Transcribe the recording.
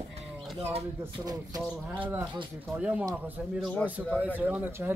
لا، هذه دسترو صاروا هذا خوشی تا یه ماه خوشی میره ورس تا ایسیان 40.